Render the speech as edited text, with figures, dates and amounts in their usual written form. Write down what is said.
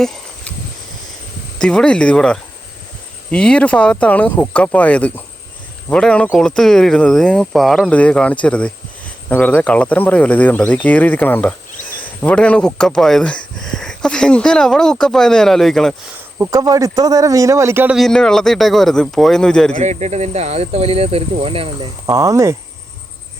ഇവിടെ ഇല്ല, ഇവിടെ ഈ ഒരു ഭാഗത്താണ് ഹുക്കപ്പായത്. ഇവിടെയാണ് കൊളുത്ത് കയറിയിരുന്നത്. പാടുണ്ട്, ഇതേ കാണിച്ചു തരുത്. ഞാൻ വെറുതെ കള്ളത്തരം പറയുമല്ലോ. ഇത് കണ്ടോ, ഇത് കീറിയിരിക്കണ കണ്ടോ, ഇവിടെയാണ് ഹുക്കപ്പായത്. അതെങ്ങനെ അവിടെ ഹുക്കപ്പായെന്ന് ഞാൻ ആലോചിക്കണം. ഹുക്കപ്പായിട്ട് ഇത്ര നേരം മീനെ വലിക്കാണ്ട് മീനിനെ വെള്ളത്തിൽ ഇട്ടേക്കുമായിരുന്നു, പോയെന്ന് വിചാരിച്ചു. ഇട്ടിട്ട് നിന്റെ ആദ്യത്തെ വലിയ തെറിച്ച് പോകണ്ടാണല്ലേ? ആന്നേ.